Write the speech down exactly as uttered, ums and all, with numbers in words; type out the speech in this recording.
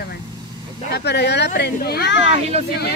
Ah, pero yo la aprendí. No,